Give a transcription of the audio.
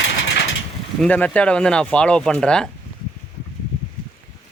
இந்த மெத்தடை வந்து நான் ஃபாலோ பண்ணுறேன்.